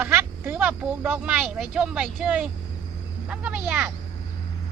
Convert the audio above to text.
หัดถือว่าปลูกดอกไม้ไว้ชมไว้เชย มันก็ไม่ยาก